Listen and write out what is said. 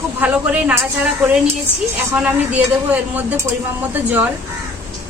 খুব ভালো করে নাড়াচাড়া করে নিয়েছি। এখন আমি দিয়ে দেবো এর মধ্যে পরিমাণ মতো জল।